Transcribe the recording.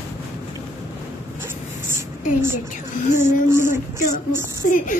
എന്റെ.